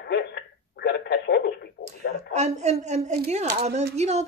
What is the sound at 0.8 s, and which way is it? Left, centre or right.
Telephone, left.